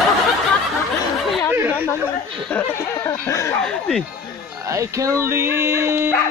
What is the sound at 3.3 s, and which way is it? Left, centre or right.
Speech, left.